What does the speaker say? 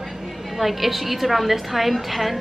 Like if she eats around this time, 10,